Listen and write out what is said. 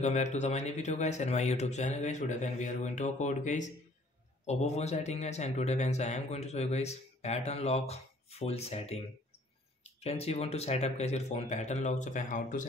Welcome back to the my new video guys and my YouTube channel guys. Today friends we are going to talk about guys Oppo phone setting guys, and today friends I am going to show you guys pattern lock full setting. Friends, you want to set up guys your phone pattern lock, so how to